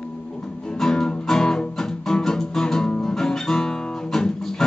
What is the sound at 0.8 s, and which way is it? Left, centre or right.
Music, centre.